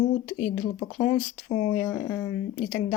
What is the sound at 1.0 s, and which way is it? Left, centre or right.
Speech, centre.